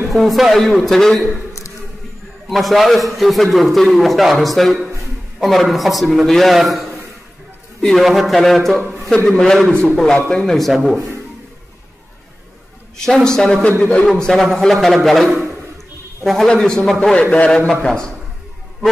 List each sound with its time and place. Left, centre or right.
0.1 s a man's voice: centre
2.4 s a man's voice: centre
7.8 s a man's voice: centre
12.9 s a man's voice: centre
14.0 s a man's voice: centre
17.1 s a man's voice: left